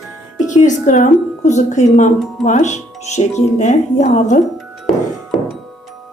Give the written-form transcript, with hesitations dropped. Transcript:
200 gram kuzu kıymam var. Şu şekilde yağlı.